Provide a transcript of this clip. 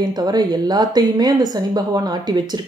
தவிர எல்லாத்தையுமே அந்த சனி பகவான் ஆட்டி வச்சிருக்கு.